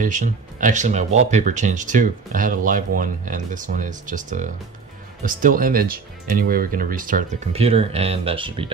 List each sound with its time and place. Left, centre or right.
0.0 s speech: right